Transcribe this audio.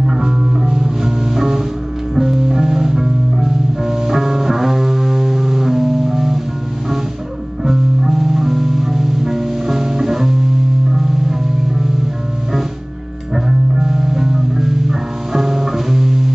(no speech)